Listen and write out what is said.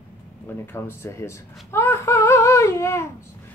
When it comes to his, oh yes.